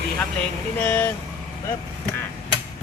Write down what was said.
ดีครับเล็งนิดนึงปึ๊บอ่ะ